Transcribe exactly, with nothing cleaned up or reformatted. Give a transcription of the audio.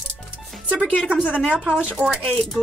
Super cute. It comes with a nail polish or a glue.